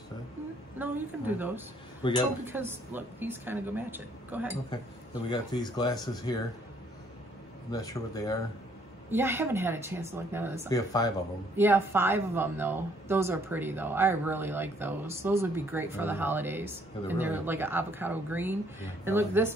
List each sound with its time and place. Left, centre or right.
0.7 s a woman's voice: centre
2.0 s speech: centre
2.4 s a woman's voice: centre
5.3 s speech: centre
7.7 s speech: centre
9.1 s speech: centre
10.7 s speech: centre
11.5 s speech: centre